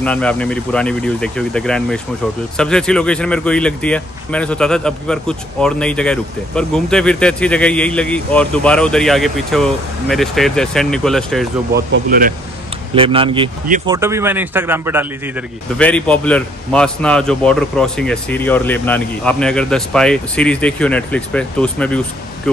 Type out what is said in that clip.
Lebanon में आपने मेरी पुरानी वीडियोस देखी होगी, the grand मेशमोश hotel. सबसे अच्छी लोकेशन मेरे को यही लगती है। मैंने सोचा था अब की बार कुछ और नई जगह रुकते, पर घूमते फिरते अच्छी जगह यही लगी। और दोबारा उधर ही आगे पीछे वो मेरे स्टेज है, Saint Nicolas stage, जो बहुत पॉपुलर है लेबनान की। ये फोटो भी मैंने इंस्टाग्राम पे डाली थी इधर की। The very popular मासना जो बॉर्डर क्रॉसिंग है सीरिया और लेबनान की। आपने अगर the spy series देखी हो नेटफ्लिक्स पे तो उसमें भी उसके